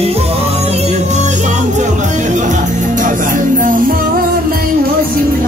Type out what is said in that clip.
哇，恭喜三張啦，是那么美，我心。